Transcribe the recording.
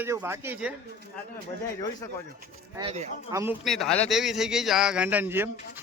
જેવું બાકી છે. આ તમે બધાય જોઈ શકો છો. અહીંયાથી અમુકની તો હાલત એવી થઈ ગઈ છે આ ગાંડાની જેમ.